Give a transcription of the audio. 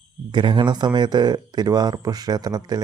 ഗ്രഹണ സമയത്ത് തിരുവാർപ്പ് ക്ഷേത്രത്തിലെ.